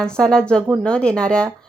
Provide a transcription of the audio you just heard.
माणसाला जगू न देणाऱ्या.